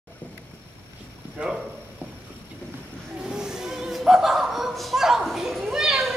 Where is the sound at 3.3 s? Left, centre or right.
Centre.